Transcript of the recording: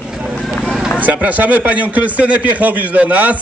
Zapraszamy panią Krystynę Piechowicz do nas.